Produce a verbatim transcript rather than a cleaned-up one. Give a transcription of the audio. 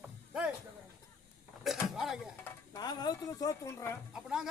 டேய், வாடா இங்க. நான் வகுத்துக்கு சோறு தோன்றேன். அப்ப நாங்க.